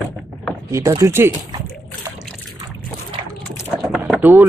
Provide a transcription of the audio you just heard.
Kita cuci. Mantul.